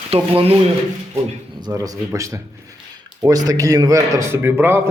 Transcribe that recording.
Хто планує. Ой, зараз, вибачте. Ось такий інвертор собі брати.